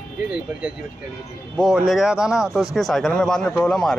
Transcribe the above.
वो ले गया था ना, तो उसकी साइकिल में बाद में प्रॉब्लम आ रही।